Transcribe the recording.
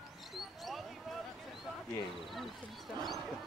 Yeah.